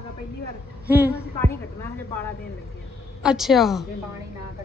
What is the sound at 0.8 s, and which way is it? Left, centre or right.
Speech, centre.